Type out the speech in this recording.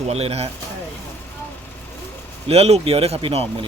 วนเลยนะฮะ ใช่ครับ เหลือลูกเดียวด้วยครับพี่น้องมื้อนี้